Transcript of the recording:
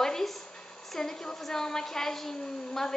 Sendo que eu vou fazer uma maquiagem uma vez.